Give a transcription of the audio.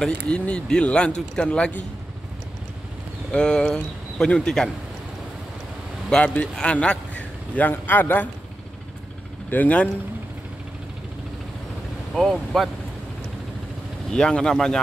Hari ini dilanjutkan lagi penyuntikan babi anak yang ada dengan obat yang namanya.